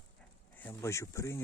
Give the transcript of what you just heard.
Я бачу, прийняв.